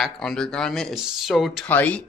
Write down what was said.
Undergarment is so tight.